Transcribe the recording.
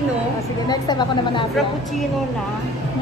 Ah, sige, next time ako naman natin. Frappuccino na.